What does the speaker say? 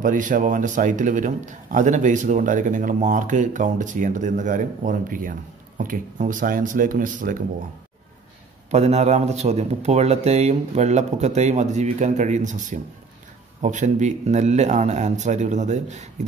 പരീക്ഷാ ഭവന്റെ സൈറ്റിൽ വരും. അതിനെ ബേസ് ചെയ്തുകൊണ്ടായിരിക്കും നിങ്ങൾ മാർക്ക് കൗണ്ട് ചെയ്യേണ്ടത് എന്ന കാര്യം ഓർമ്മിപ്പിക്കുകയാണ്. ഓക്കെ, നമുക്ക് സയൻസിലേക്കും SSലേക്കും പോകാം. 16-ാമത്തെ ചോദ്യം, ഉപ്പുവെള്ളത്തെയും വെള്ളപ്പൊക്കത്തെയും അതിജീവിക്കാൻ കഴിയുന്ന സസ്യം. ഓപ്ഷൻ ബി നെല്ല് ആണ് ആൻസറായിട്ട് വരുന്നത്. ഇത്.